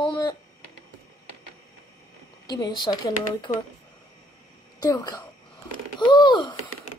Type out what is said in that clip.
Moment. Give me a second really quick. There we go. Oh.